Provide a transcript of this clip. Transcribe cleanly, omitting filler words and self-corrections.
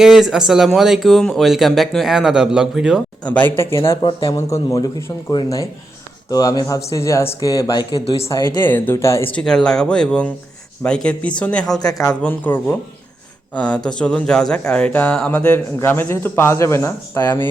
আসসালামু আলাইকুম, welcome back to another blog video. বাইকটা কেনার পর তেমন কোনো মডিফিকেশন করি নাই, তো আমি ভাবছি যে আজকে বাইকের দুই সাইডে দুইটা স্টিকার লাগাবো এবং বাইকের পিছনে হালকা কার্বন করব। তো চলুন যাওয়া যাক। আর এটা আমাদের গ্রামে যেহেতু পাওয়া যাবে না, তাই আমি